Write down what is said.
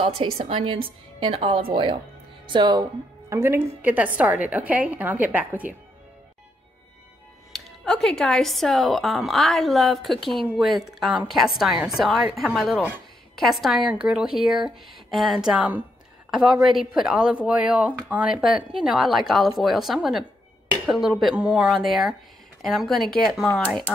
Saute some onions in olive oil. So I'm gonna get that started, okay? And I'll get back with you. Okay guys, so I love cooking with cast iron. So I have my little cast iron griddle here, and I've already put olive oil on it, but you know, I like olive oil, so I'm gonna put a little bit more on there, and I'm gonna get my